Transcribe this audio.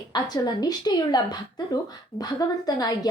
ಅಚಲ ನಿಷ್ಠೆಯುಳ್ಳ ಭಕ್ತನು ಭಗವಂತನ.